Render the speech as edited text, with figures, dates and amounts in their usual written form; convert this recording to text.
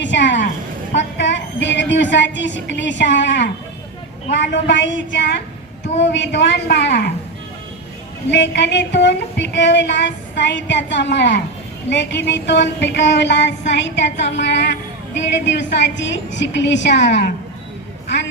शाळा, फक्त 1.5 दिवसाची शिकली शाळा. वालुबाईच्या तू विद्वान बाळा, लेखणीतून पिकवला साहित्याचा मळा, लेखणीतून पिकवला साहित्याचा मळा, 1.5 दिवसाची शिकली शाळा.